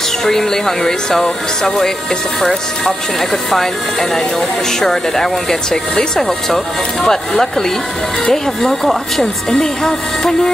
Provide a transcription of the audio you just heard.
Extremely hungry, so Subway is the first option I could find, and I know for sure that I won't get sick. At least I hope so. But luckily, they have local options and they have paneer.